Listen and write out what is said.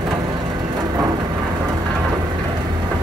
(no speech)